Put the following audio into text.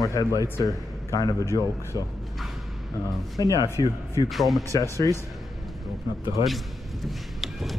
Headlights are kind of a joke. So, and yeah, a few chrome accessories. Open up the hood.